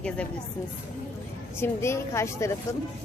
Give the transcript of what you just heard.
Gezebilirsiniz. Şimdi karşı tarafın.